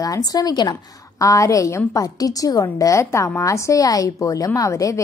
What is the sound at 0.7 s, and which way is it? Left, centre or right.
A woman's voice, left.